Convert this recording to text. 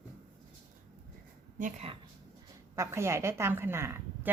เนี่ยค่ะ ปรับขยายได้ตามขนาด